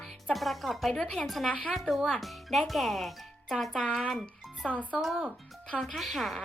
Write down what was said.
จะประกอบไปด้วยพยัญชนะ 5 ตัว ได้แก่ จอจาน ซอโซ่ ทอทหาร